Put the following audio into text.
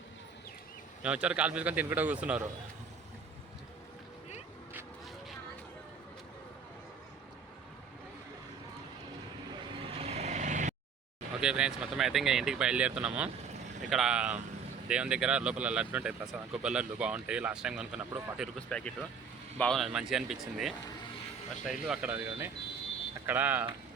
మేము వచ్చారు, కాలు పిలుచుకొని తినుకుంటూ కూర్చున్నారు. ఓకే ఫ్రెండ్స్, మొత్తం అయితే ఇంకా ఇంటికి బయలుదేరుతున్నాము. ఇక్కడ దేవుని దగ్గర లోపల లడ్డు ఉంటాయి, ప్రసాదం, కొబ్బరి లడ్లు బాగుంటాయి. లాస్ట్ టైం కొనుక్కున్నప్పుడు 40 రూపీస్ ప్యాకెట్ బాగున్నది, మంచిగా అనిపించింది. స్టైల్ అక్కడ అది కానీ అక్కడ.